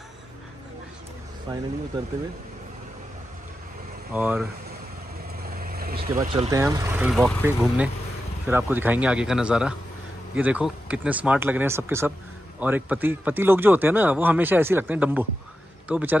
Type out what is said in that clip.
Finally उतरते हुए, और उसके बाद चलते हैं हम कहीं वॉक पे घूमने, फिर आपको दिखाएंगे आगे का नज़ारा। ये देखो कितने स्मार्ट लग रहे हैं सबके सब। और एक पति लोग जो होते हैं ना वो हमेशा ऐसे ही लगते हैं डम्बो, तो बेचारे।